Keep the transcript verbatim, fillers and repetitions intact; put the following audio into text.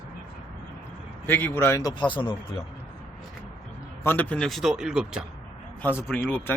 배기구 라인도 파손 없고요. 반대편 역시도 일곱 장, 판스프링 일곱 장.